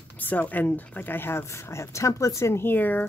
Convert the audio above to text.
So, and like I have templates in here.